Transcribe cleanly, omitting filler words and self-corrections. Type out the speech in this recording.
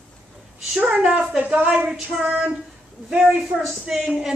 Sure enough, the guy returned very first thing.